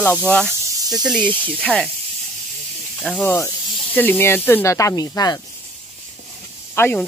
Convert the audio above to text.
老婆在这里洗菜，然后这里面炖的大米饭。阿勇。